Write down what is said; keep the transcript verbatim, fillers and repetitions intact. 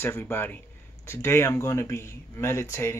Everybody. Today I'm going to be meditating.